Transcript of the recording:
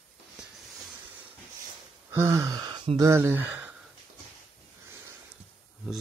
Далее.